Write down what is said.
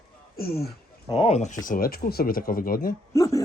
O, na krzesełeczku sobie tako wygodnie.